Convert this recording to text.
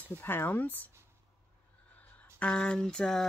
For pounds. And